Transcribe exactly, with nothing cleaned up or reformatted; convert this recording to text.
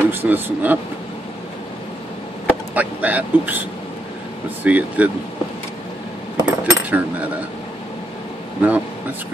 Loosen this one up like that. Oops. Let's see, it did. I think it did turn that up. No, that's